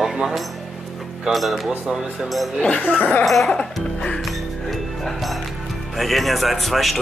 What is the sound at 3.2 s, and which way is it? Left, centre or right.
Speech, centre.